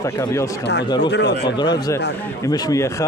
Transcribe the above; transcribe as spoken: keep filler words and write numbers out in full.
Taka wioska, Tak, po drodze, Moderówka po drodze. Tak. I myśmy jechali.